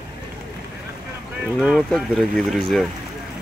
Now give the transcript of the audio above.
Ну вот так, дорогие друзья.